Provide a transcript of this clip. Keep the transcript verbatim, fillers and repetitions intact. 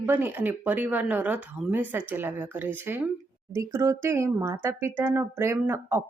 બની અને પરિવારનો રથ હંમેશા ચલાવ્યા કરે છે. દીકરો તે માતા પિતાનો પ્રેમનો.